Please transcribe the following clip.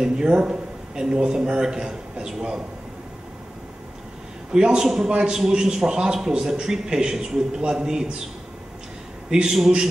In Europe and North America as well. We also provide solutions for hospitals that treat patients with blood needs. These solutions